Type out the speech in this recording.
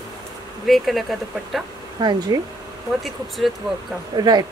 Grey colour का दुपट्टा। हाँ जी, बहुत ही खूबसूरत वर्क का। राइट।